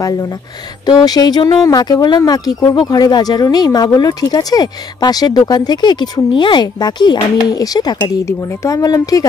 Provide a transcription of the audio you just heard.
পারলো না। তো সেই জন্য মাকে বললাম, মা কি করব, ঘরে বাজারও নেই। মা বললো ঠিক আছে, পাশের দোকান থেকে কিছু নিয়ে আয়, বাকি আমি এসে টাকা দিয়ে দিব না। তো আমি বললাম ঠিক।